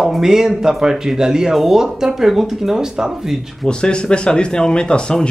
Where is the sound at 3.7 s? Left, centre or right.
Left.